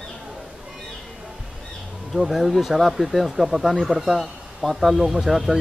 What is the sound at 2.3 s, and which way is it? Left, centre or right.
Speech, centre.